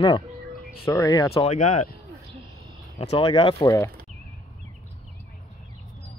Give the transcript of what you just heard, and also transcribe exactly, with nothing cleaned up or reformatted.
No. Sorry, that's all I got. That's all I got for you.